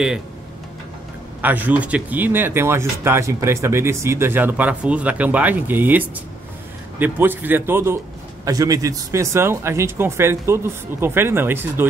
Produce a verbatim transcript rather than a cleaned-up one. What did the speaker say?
Ajuste aqui, né? Tem uma ajustagem pré-estabelecida já no parafuso da cambagem, que é este. Depois que fizer toda a geometria de suspensão, a gente confere todos, confere não, esses dois.